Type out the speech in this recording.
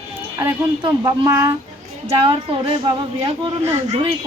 আর এখন তো মা যাওয়ার পরে বাবা বিয়া করলে ওই ধরেই।